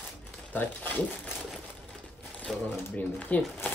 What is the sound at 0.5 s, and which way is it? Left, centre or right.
Speech, left.